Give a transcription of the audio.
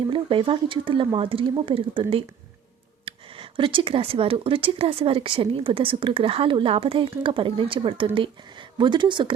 వైవాహిక జీవితంలో మాధుర్యము పెరుగుతుంది. వృశ్చిక రాశి వారు. వృశ్చిక రాశి వారికి శని, బుధ, శుక్ర గ్రహాలు లాభదాయకంగా పరిగణించబడుతుంది. బుధుడు శుక్ర.